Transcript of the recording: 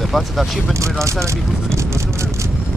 De față, dar și pentru relansarea agriculturii într-o zonă.